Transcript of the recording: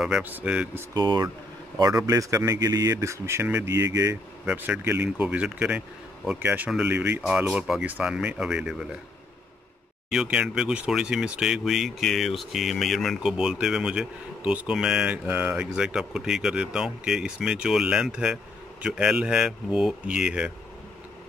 इसको order place करने के लिए डिस्क्रिप्शन में दिए गए वेबसाइट के लिंक को विज़िट करें और cash on delivery all over Pakistan में अवेलेबल है। वीडियो के एंड पे कुछ थोड़ी सी मिस्टेक हुई कि उसकी मेजरमेंट को बोलते हुए मुझे, तो उसको मैं एग्जैक्ट आपको ठीक कर देता हूँ कि इसमें जो लेंथ है, जो एल है वो ये है।